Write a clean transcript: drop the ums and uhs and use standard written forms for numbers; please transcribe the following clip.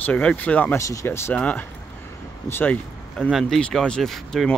So hopefully that message gets out. And say, and then these guys are doing what